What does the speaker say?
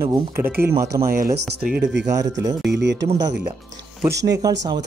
കിടക്കയിൽ മാത്രമായാൽ സ്ത്രീയുടെ വികാരത്തിൽ വേലിയേറ്റമുണ്ടാകില്ല. പുരുഷനേക്കാൾ സാവധാനം.